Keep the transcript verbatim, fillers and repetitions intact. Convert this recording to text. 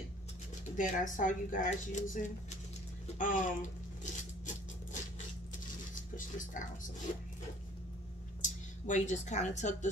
That I saw you guys using. Um, let's push this down some more. Where you just kind of tuck the